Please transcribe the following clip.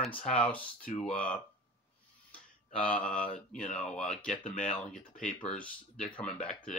House to get the mail and get the papers. They're coming back today.